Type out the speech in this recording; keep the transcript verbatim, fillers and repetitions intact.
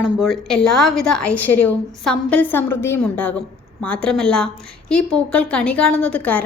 കാണുമ്പോൾ എല്ലാവിധ ഐശ്വര്യവും സമ്പൽ സമൃദ്ധിയും ഉണ്ടാകും. മാത്രമല്ല, ഈ പൂക്കൾ കണി കാണുന്നത് കാരണം.